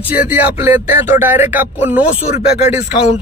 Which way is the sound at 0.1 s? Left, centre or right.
Centre.